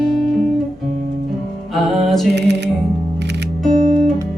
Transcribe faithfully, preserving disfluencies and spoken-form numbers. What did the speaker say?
아직.